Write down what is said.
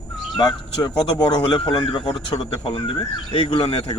বা কত বড় হলে ফলন দিবে, কত ছোটতে ফলন দিবে, এইগুলো নিয়ে থাকি।